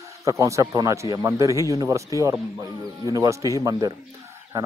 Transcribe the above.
का कॉन्सेप्ट होना चाहिए। मंदिर ही यूनिवर्सिटी और यूनिवर्सिटी ही मंदिर, है ना।